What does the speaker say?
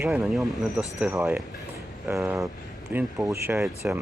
На ньому не достигає. Він, виходить,